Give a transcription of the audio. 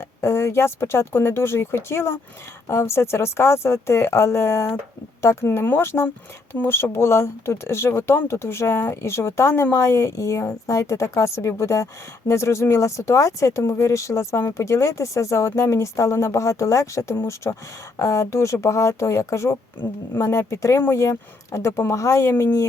Я спочатку не дуже й хотіла все це розказувати, але так не можна, тому що була тут з животом, тут вже і живота немає, і, знаєте, така собі буде незрозуміла ситуація, тому вирішила з вами поділитися. За одне мені стало набагато легше, тому що дуже багато, я кажу, мене підтримує, допомагає мені.